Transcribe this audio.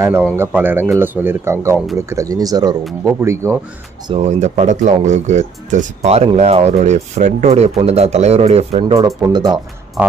அவங்க பல இடங்களில் சொல்லியிருக்காங்க, அவங்களுக்கு ரஜினி சாரை ரொம்ப பிடிக்கும். ஸோ இந்த படத்தில் அவங்களுக்கு பாருங்களேன், அவருடைய ஃப்ரெண்டோடைய பொண்ணு தான், தலைவருடைய ஃப்ரெண்டோட பொண்ணு தான்.